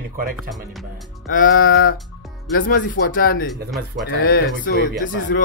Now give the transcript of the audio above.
Ni correct ama ni mbaya? Lazima zifuatane. Lazima zifuatane. Kwa hivyo ikiwa hivi So this is hapana.